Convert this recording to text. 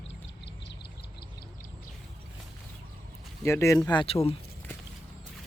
เดี๋ยวเดินพาชม